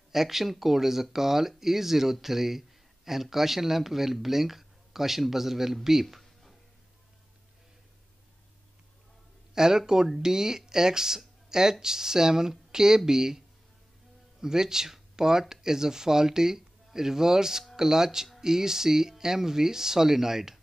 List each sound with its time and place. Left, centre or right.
0.1 s speech: centre
5.9 s a sound: centre
9.5 s speech: centre
14.4 s speech: centre